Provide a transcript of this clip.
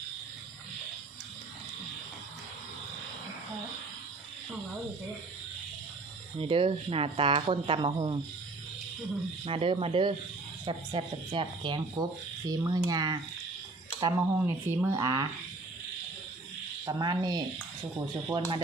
ของเราอยู่เด้ นี่เด้อหน้าตาคนตำมะฮุง มาเด้อมาเด้อแซ่บแซ่บแซ่บแซ่บแกงกบฝีมือยา ตำมะฮุงนี่ฝีมืออา ประมาณนี้สุขุสุคนมา